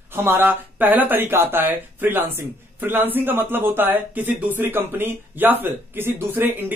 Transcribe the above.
हमारा पहला तरीका आता है फ्रीलांसिंग। फ्रीलांसिंग का मतलब होता है किसी दूसरी कंपनी या फिर किसी दूसरे।